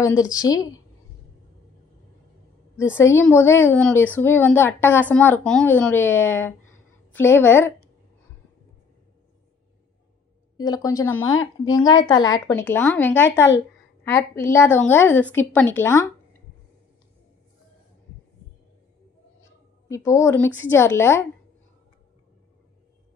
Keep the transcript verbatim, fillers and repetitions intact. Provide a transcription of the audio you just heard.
வெந்துருச்சு. இது செய்யும் போதே இதனுடைய சுவை வந்து அட்டகாசமாக இருக்கும். இதனுடைய ஃப்ளேவர். இதில் கொஞ்சம் நம்ம வெங்காயத்தாள் ஆட் பண்ணிக்கலாம். வெங்காயத்தாள் ஆட் இல்லாதவங்க இதை ஸ்கிப் பண்ணிக்கலாம். இப்போது ஒரு மிக்சி ஜாரில்.